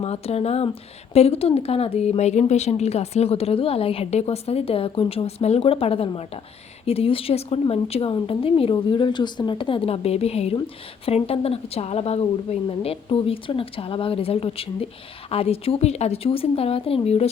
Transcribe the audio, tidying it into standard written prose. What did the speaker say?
మాత్రాన పెరుగుతుంది, కానీ అది మైగ్రేన్ పేషెంట్లకి అసలు కుదరదు. అలాగే హెడేక్ వస్తుంది, కొంచెం స్మెల్ కూడా పడదనమాట. ఇది యూస్ చేసుకోండి, మంచిగా ఉంటుంది. మీరు వీడియోలు చూస్తున్నట్టయితే అది నా baby hair front అంతా నాకు చాలా బాగా ఊడిపోయిందండి. 2 వీక్స్లో నాకు చాలా బాగా రిజల్ట్ వచ్చింది. అది చూసిన తర్వాత నేను వీడియో.